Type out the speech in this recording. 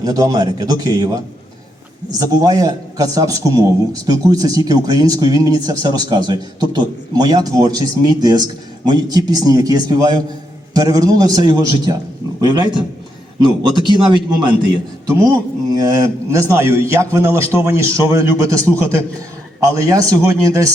Не до Америки, до Києва. Забуває кацапську мову, спілкується тільки українською, він мені це все розказує. Тобто моя творчість, мій диск, мої ті пісні, які я співаю, перевернули все його життя. Ну, уявляєте? Ну, отакі навіть моменти є. Тому не знаю, як ви налаштовані, що ви любите слухати, але я сьогодні десь.